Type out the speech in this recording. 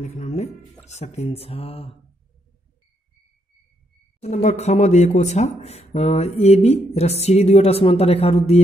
लेख्न हामीले सकिन्छ। नम्बर खमा दिएको छ एबी र सिडी दुईवटा समान्तर रेखाहरू दिए।